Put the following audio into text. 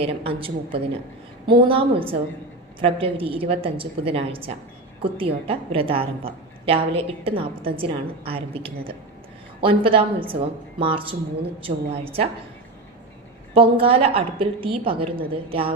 5:30. മൂന്നാം ഉത്സവം ഫെബ്രുവരി 25 ബുധനാഴ്ച കുത്തിയോട്ട വ്രതാരംഭം രാവിലെ 8:45 ആരംഭിക്കുന്നത്. ഒൻപതാം ഉത്സവം മാർച്ച് 3 ചൊവ്വാഴ്ച പൊങ്കാല അടുപ്പിൽ തീ പകരുന്നത് രാവിലെ.